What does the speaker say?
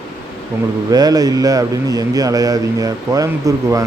உங்களுக்கு வேலை இல்லை அப்படின்னு எங்கேயும் அலையாதீங்க, கோயம்புத்தூருக்கு வாங்க.